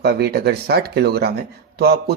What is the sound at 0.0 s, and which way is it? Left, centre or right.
A man's voice, right.